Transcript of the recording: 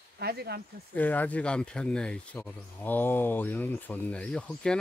아직 안 폈어요. 예, 아직 안 폈네, 이쪽으로. 오, 이놈 좋네. 이 헛개나.